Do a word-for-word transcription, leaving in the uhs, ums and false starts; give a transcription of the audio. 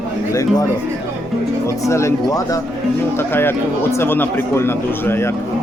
Ленгуадо. Оце ленгуада, ну така як, оце вона прикольна дуже, як.